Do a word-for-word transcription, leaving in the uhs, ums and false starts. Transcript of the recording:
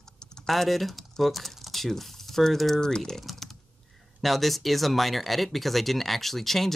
Added book to further reading. Now this is a minor edit because I didn't actually change.